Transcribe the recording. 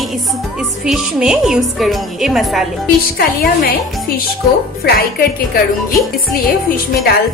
इस फिश में यूज करूंगी ये मसाले। फिश कालिया मैं फिश को फ्राई करके करूंगी, इसलिए फिश में डाल।